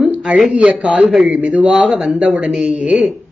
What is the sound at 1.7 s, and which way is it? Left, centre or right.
A woman's voice, centre.